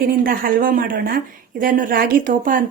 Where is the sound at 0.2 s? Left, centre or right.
Right.